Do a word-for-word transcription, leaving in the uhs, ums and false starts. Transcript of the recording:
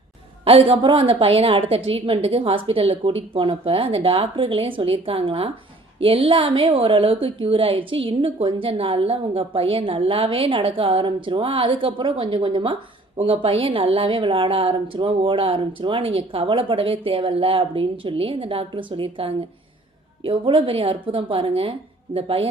அதுக்கப்புறம் அந்த பையனை அடுத்த ட்ரீட்மெண்ட்டுக்கு ஹாஸ்பிட்டலில் கூட்டிகிட்டு போனப்போ அந்த டாக்டர்களே சொல்லியிருக்காங்களாம், எல்லாமே ஓரளவுக்கு க்யூர் ஆயிடுச்சு, இன்னும் கொஞ்ச நாளில் உங்கள் பையன் நல்லாவே நடக்க ஆரம்பிச்சிருவான், அதுக்கப்புறம் கொஞ்சம் கொஞ்சமாக உங்கள் பையன் நல்லாவே விளையாட ஆரம்பிச்சிருவான், ஓட ஆரம்பிச்சிருவான், நீங்கள் கவலைப்படவே தேவையில்ல அப்படின்னு சொல்லி அந்த டாக்டர் சொல்லியிருக்காங்க. எவ்வளோ பெரிய அற்புதம் பாருங்கள். இந்த பையன்.